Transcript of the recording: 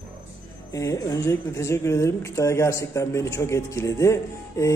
Öncelikle teşekkür ederim. Kütahya gerçekten beni çok etkiledi.